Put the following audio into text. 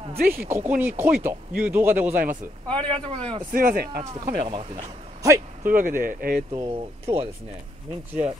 ぜひここに来いという動画でございます。ありがとうございます。すいません。あ、ちょっとカメラが曲がってるな。はい。というわけで、今日はですね、メンチ屋。